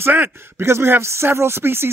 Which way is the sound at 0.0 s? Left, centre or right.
Right.